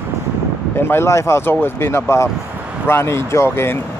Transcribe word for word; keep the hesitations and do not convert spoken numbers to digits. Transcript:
And my life has always been about running, jogging.